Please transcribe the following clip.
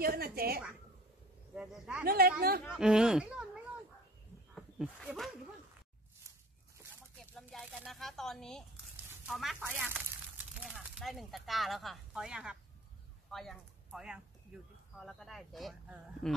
เยอะนะเจ๊ เดี๋ยวได้ เนื้อเล็กเนอะ อืม ไม่หล่นไม่หล่นอย่าเพิ่งอย่าเพิ่ง เรามาเก็บลำไยกันนะคะ ตอนนี้ พอไหมพอยัง นี่ค่ะ ได้หนึ่งตะกร้าแล้วค่ะ พอยังครับ พอยังพอยังอยู่ที่ พอแล้วก็ได้เจ๊ เออ